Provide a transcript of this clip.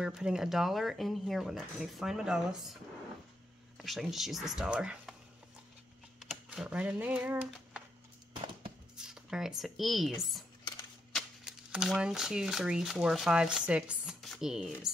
We're putting a dollar in here. Let me find my dollars. Actually, I can just use this dollar. Put it right in there. All right, so E's. 1, 2, 3, 4, 5, 6 E's.